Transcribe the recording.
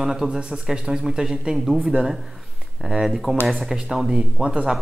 Todas essas questões, muita gente tem dúvida, né? De como é essa questão de quantas